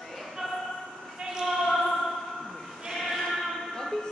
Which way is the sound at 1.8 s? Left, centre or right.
Centre.